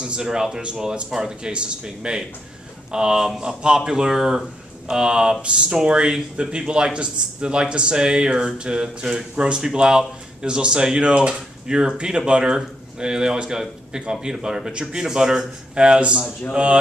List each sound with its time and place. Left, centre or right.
0.0 s speech: right
15.7 s speech: right